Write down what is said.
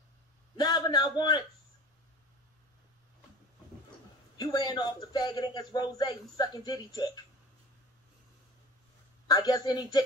Never, not once. You ran off the faggot ass Rose who's sucking Diddy dick. I guess any dick.